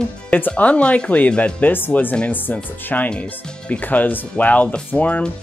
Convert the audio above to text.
It's unlikely that this was an instance of shinies, because while the form